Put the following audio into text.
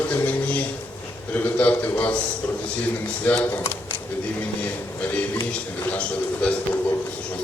Мені привітати вас з професійним святом від імені Марії Іллінічни, від нашого депутатського корпусу.